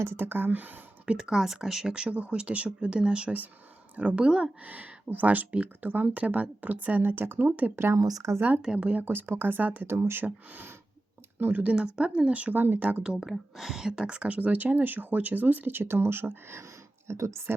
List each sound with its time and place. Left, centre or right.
0.0 s speech: right
1.2 s speech: centre
4.6 s speech: right
7.9 s speech: right
8.4 s speech: right
8.6 s speech: centre
8.9 s speech: right
9.8 s speech: right
10.2 s speech: right
11.6 s speech: right
13.0 s speech: centre; by 17.5 s right